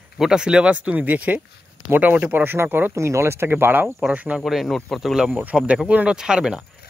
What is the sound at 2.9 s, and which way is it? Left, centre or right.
Speech, right.